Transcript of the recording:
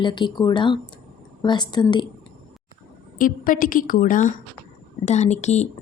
కూడా వస్తుంది. ఇప్పటికీ కూడా దానికి.